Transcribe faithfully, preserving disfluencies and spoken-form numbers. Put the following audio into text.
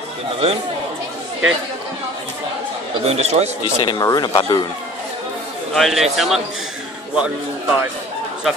Baboon. Okay. Baboon destroys. Do you say maroon or baboon? I lose how much? One five. So.